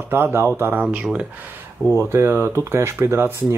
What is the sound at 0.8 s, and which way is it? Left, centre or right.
Speech, centre.